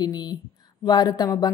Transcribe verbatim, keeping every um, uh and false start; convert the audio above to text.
వారు తమ.